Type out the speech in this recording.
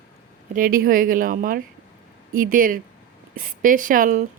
Ready হয়ে গেল আমার ঈদের স্পেশাল।